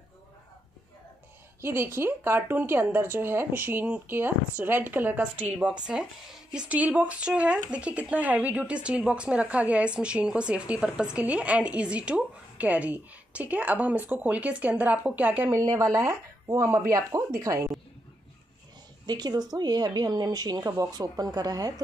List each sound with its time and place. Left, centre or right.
1.6 s a woman's voice: right
15.8 s speech: right
19.0 s a woman's voice: right